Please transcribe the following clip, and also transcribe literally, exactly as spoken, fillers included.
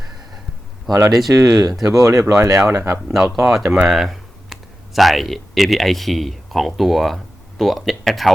พอเราได้ชื่อ Table เรียบร้อยแล้วนะครับ เราก็จะมาใส่ A P I key ของตัวตัว account.